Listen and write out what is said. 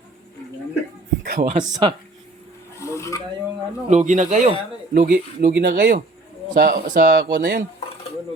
Kawasak. Lugi na yung ano. Lugi na kayo. Lugi na kayo. Sa kuwan na yun.